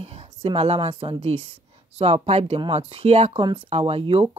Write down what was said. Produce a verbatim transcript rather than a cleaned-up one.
Seam allowance on this. So I'll pipe them out. Here comes our yoke.